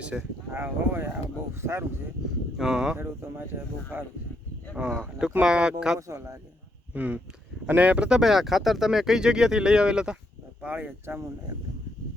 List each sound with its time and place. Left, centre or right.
0.1 s speech: centre
0.5 s speech: right
2.6 s speech: centre
2.9 s speech: right
4.8 s speech: right
6.0 s speech: right
6.9 s speech: right
8.2 s speech: centre
10.6 s speech: right